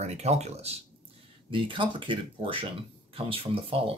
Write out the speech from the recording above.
Any calculus. The complicated portion comes from the following.